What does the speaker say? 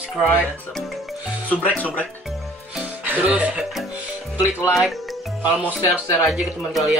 Subscribe. Subrek, subrek. Terus klik like. Kalau mau share, share aja ke teman kalian.